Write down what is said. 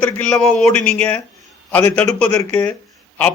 இல்லவா ஓடுனீங்க அதை தடுப்பதற்கு?